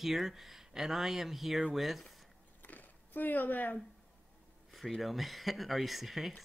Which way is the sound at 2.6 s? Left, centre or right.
Left.